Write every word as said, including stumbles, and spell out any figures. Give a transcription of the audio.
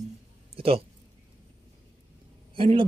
Ito. Ayun.